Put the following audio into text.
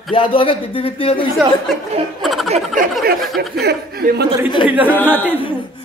Biyado agad, 50-50 na ito isa. Hindi matuloy-tuloy laro natin.